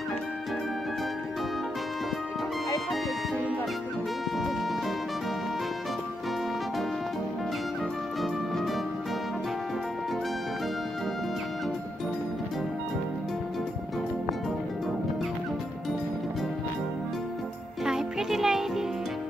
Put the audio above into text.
I have to assume that's the case. Hi, pretty lady.